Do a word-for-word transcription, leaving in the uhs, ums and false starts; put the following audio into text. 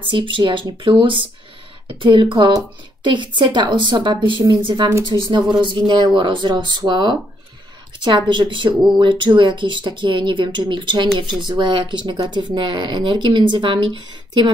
Przyjaźń plus, tylko tutaj chce ta osoba, by się między Wami coś znowu rozwinęło, rozrosło. Chciałaby, żeby się uleczyły jakieś takie, nie wiem, czy milczenie, czy złe, jakieś negatywne energie między Wami. Tutaj